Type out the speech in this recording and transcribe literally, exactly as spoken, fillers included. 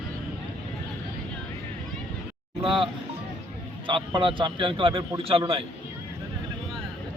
আমরা চাঁদপাড়া চ্যাম্পিয়ন ক্লাবের পরিচালনায়।